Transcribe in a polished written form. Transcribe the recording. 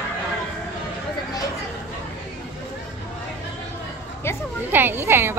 It was amazing. Yes, it was. You can't.